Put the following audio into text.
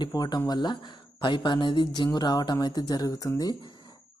ఎండిపోవటం వల్ల పైప్ అనేది జింగు రావటం అయితే జరుగుతుంది.